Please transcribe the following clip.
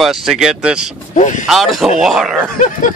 Us to get this out of the water.